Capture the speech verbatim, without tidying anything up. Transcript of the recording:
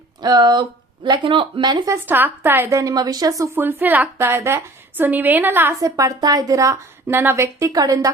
Like ಏನೋ manifest ಆಗ್ತಾ ಇದೆ. ನಿಮ್ಮ ವಿಶಸ್ ಫುಲ್ಫಿಲ್ ಆಗ್ತಾ ಇದೆ. ಸೊ ನೀವೇನೆಲ್ಲ ಆಸೆ ಪಡ್ತಾ ಇದ್ದೀರಾ ನನ್ನ ವ್ಯಕ್ತಿ ಕಡೆಯಿಂದ.